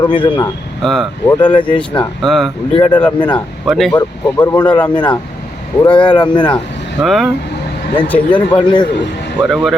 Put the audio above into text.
మీద ఉన్నా, హోటల్లో చేసిన, ఉల్లిగడ్డలు అమ్మిన, కొబ్బరి బొండాలు అమ్మిన, కూరగాయలు అమ్మిన, నేను చెయ్యని పని లేదు. వరే.